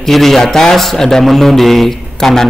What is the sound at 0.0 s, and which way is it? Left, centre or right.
A man's voice, centre.